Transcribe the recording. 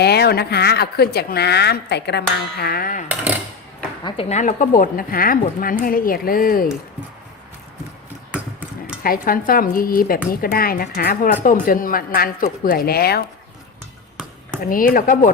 แล้วนะคะ เอาขึ้นจากน้ำใส่กระมังค่ะ หลังจากนั้นเราก็บดนะคะ บดมันให้ละเอียดเลย ใช้ช้อนส้อมยีๆแบบนี้ก็ได้นะคะ เพราะเราต้มจนมันสุกเปื่อยแล้ว ตอนนี้เราก็บด